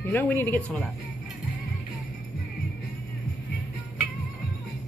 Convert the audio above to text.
You know, we need to get some of that.